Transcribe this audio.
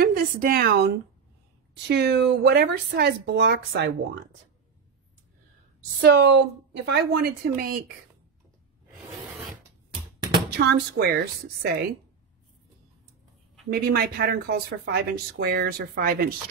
Trim this down to whatever size blocks I want. So if I wanted to make charm squares, say, maybe my pattern calls for 5-inch squares or 5-inch.